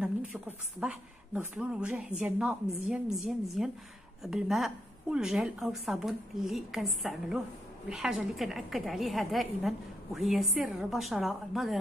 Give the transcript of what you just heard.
منين نفيقوا في الصباح نغسلوا الوجه ديالنا مزيان مزيان مزيان بالماء والجل أو الصابون اللي كنستعملوه. والحاجة اللي كنأكد عليها دائما وهي سر بشره نضرة.